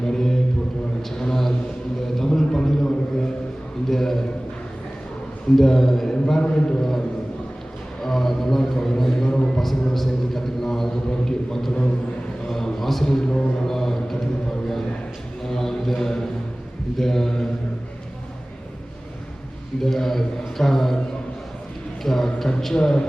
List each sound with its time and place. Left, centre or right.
0.0 s a sound: centre
5.5 s a man's voice: centre
6.4 s a man's voice: left
8.0 s a man's voice: centre
15.4 s mantra: centre
17.0 s a man's voice: centre
19.8 s a man's voice: centre
22.0 s music: centre
22.7 s a man's voice: centre